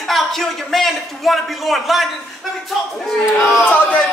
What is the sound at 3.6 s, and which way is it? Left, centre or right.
Speech, left.